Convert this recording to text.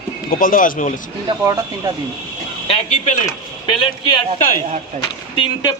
গোপালদাও আসবে বলেছে। তিনটা পরোটা, তিনটা ডিম। একই প্লেট? প্লেট কি একটাই? একটাই। তিনটে।